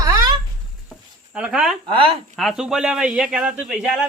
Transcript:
અલખા. હા. હા, શું બોલે હવે? એ કહેતા તું પૈસા આલા.